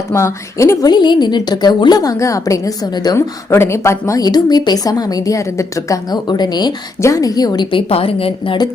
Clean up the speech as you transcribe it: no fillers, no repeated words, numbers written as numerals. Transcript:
பத்மா என்ன வெளியிலே நின்னுட்டு இருக்க, உள்ள வாங்க அப்படின்னு சொன்னதும் உடனே பத்மா எதுவுமே பேசாம அமைதியா இருந்துட்டு இருக்காங்க. உடனே ஜானகி ஓடி போய் பாருங்க,